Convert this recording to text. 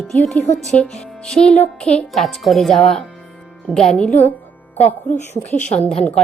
দ্বিতীয়টি হচ্ছে সেই লক্ষ্যে কাজ করে যাওয়া। জ্ঞানী লোক কখনো সুখের সন্ধান করে।